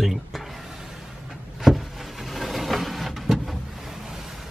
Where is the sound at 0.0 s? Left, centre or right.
Centre.